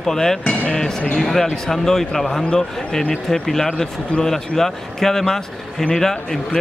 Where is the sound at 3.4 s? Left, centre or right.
Centre.